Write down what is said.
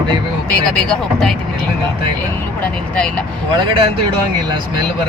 ಬೇಗ ಬೇಗ ಹೋಗ್ತಾ ಇದೀವಿ. ಎಲ್ಲೂ ನಿಲ್ತಾ ಇಲ್ಲ. ಎಲ್ಲೂ ಕೂಡ ನಿಲ್ತಾ ಇಲ್ಲ. ಒಳಗಡೆ ಅಂತೂ ಇಡುವಂಗಿಲ್ಲ, ಸ್ಮೆಲ್.